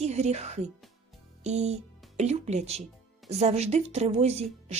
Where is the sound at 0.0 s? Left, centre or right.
Right.